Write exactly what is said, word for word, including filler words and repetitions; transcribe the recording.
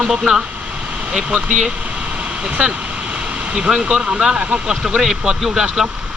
সম্ভব না এই পথ দিয়ে। দেখছেন কি ভয়ঙ্কর। আমরা এখন কষ্ট করে এই পথ দিয়ে উঠে আসলাম।